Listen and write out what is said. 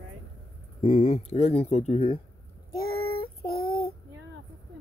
Right? Mm-hmm. You guys can go through here. Yeah.